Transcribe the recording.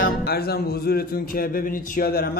عرضم به حضورتون که ببینید چیا دارم.